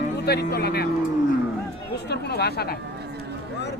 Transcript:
Utari তোলা নেন, বুঝতোর কোনো ভাষা নাই।